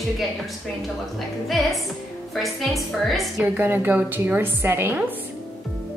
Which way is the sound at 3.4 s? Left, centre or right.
Right.